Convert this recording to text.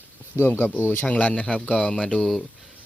ร่วมกับอู่ช่างรันนะครับ ก็มาดู